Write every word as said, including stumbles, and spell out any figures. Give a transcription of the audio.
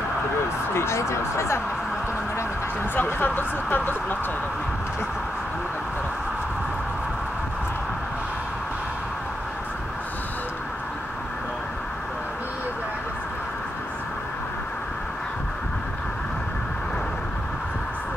とりあえずステイしてください。あれじゃん、火山のふもとの村みたいな。でも二酸化炭素炭素なっちゃうじゃんね。あの中にいたら。 Me either, I just can't.